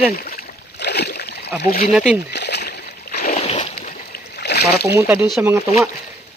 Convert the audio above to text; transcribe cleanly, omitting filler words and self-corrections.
Abugin natin para pumunta dun sa mga tunga.